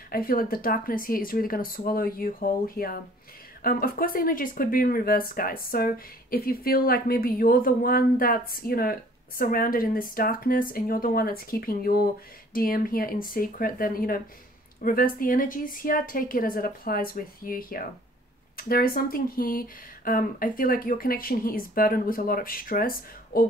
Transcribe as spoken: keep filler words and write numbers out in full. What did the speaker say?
I feel like the darkness here is really gonna swallow you whole here. Um, of course, the energies could be in reverse, guys. So if you feel like maybe you're the one that's, you know, surrounded in this darkness and you're the one that's keeping your D M here in secret, then, you know, reverse the energies here, take it as it applies with you here. There is something here, um, I feel like your connection here is burdened with a lot of stress, or